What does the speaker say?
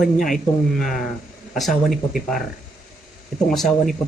Niya itong asawa ni Potiphar. Itong asawa ni